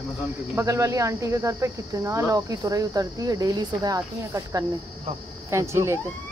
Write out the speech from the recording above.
बगल वाली आंटी के घर पे कितना लौकी तुरई उतरती है, डेली सुबह आती है कट करने कैंची लेके।